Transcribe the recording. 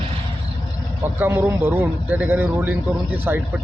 पक्का मुरुम भरून त्या ठिकाणी रोलिंग करून ती साईड पट्टी.